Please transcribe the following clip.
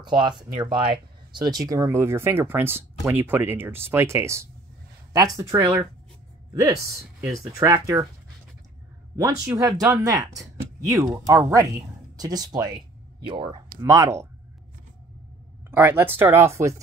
Cloth nearby so that you can remove your fingerprints when you put it in your display case. That's the trailer. This is the tractor. Once you have done that, you are ready to display your model. All right, let's start off with